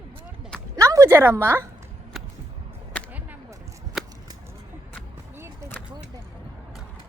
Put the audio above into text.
ನಂಬುಜರಮ್ಮ.